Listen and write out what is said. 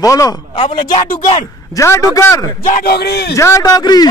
बोलो। आप बोले जय डुग्गर, जय डुग्गर, जय डोगरी, जय डोगरी।